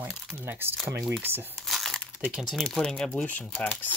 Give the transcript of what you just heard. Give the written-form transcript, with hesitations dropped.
Point in the next coming weeks if they continue putting evolution packs.